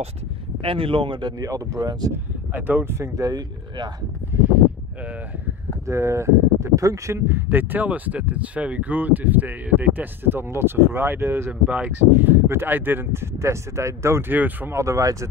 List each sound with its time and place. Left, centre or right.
1.4 s speech: right
2.5 s speech: right
3.0 s speech: right
4.3 s a sound: right
5.9 s speech: right
7.2 s speech: right
11.6 s speech: right
12.1 s speech: right
14.2 s speech: right
14.7 s speech: right